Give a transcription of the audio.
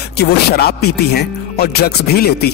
कि वो शराब पीती हैं और ड्रग्स भी लेती।